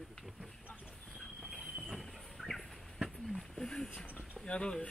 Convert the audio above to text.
ಯಾರು?